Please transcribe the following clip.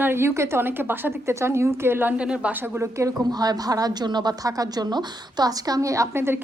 আর ইউকেতে অনেকে বাসা দেখতে চান, ইউকে লন্ডনের বাসাগুলো কীরকম হয় ভাড়ার জন্য বা থাকার জন্য। তো আজকে আমি আপনাদেরকে